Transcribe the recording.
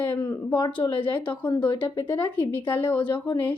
বর চলে যায় তখন দইটা পেতে রাখি, বিকালে ও যখন।